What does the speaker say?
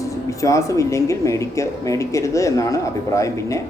വിശ്വാസമില്ലെങ്കിൽ മേടിക്കരുത് എന്നാണ് അഭിപ്രായം. പിന്നെ.